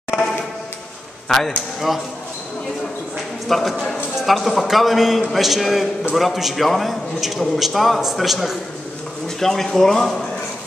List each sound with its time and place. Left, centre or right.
1.3 s a man's voice: centre
3.4 s a man's voice: centre